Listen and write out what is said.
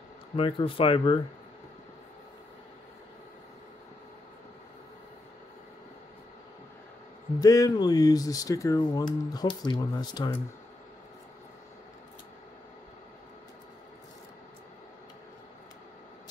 Microfiber. Then we'll use the sticker hopefully one last time.